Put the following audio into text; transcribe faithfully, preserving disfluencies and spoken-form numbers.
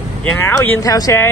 Dàn áo zin theo xe.